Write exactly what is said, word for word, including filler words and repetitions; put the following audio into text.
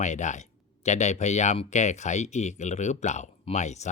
ไม่ได้ จะได้พยายามแก้ไขอีกหรือเปล่าไม่ทราบ